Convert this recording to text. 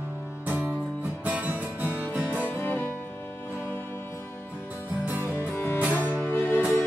(no speech)